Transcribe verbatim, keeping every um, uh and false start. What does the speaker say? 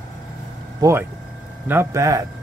Boy, not bad.